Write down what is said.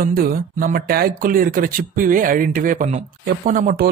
வந்து நம்ம டேக்குள்ள இருக்கிற சிப்புவே ஐடென்டிஃபை பண்ணும். எப்போ நம்ம டோல்